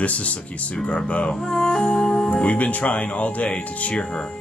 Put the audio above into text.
This is Sookie Sue Garbeau. We've been trying all day to cheer her.